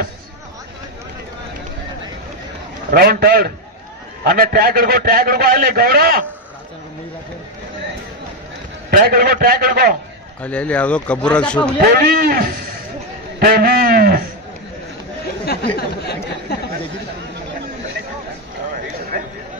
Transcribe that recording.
Round third. ಅಣ್ಣ, track ಹಿಡ್ಕೋ, track ಹಿಡ್ಕೋ. ಅಲ್ಲಿ Gowda, track ಹಿಡ್ಕೋ, track ಹಿಡ್ಕೋ. ಅಲ್ಲಿ ಅಲ್ಲಿ ಯಾವುದೋ ಕಬ್ಬುರಾಜ್ shoot. Police, police.